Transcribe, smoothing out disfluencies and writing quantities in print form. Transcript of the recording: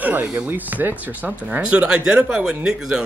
Like at least 6 or something, right? So to identify what Nick zone